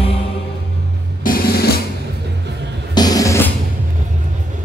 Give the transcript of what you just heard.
(no speech)